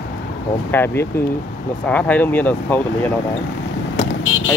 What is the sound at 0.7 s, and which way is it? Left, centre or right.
Speech, centre.